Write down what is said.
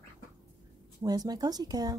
Where's my cozy girl?